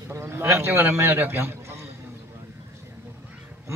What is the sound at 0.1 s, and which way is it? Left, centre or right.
A man's voice, right.